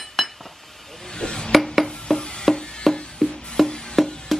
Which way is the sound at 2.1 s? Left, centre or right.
Centre.